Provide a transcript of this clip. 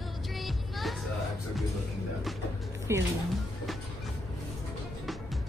I'm so good looking though. Feeling.